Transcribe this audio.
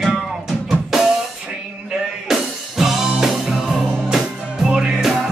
Gone for 14 days. Oh no, what did I